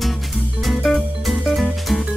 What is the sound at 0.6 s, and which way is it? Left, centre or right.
Music, centre.